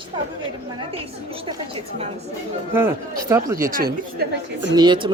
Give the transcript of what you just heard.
Kitabı verin mənə, deyirsin 3 dəfə keçməlisiniz. Ha, kitapla geçeyim. 3 dəfə keçin. Niyetim.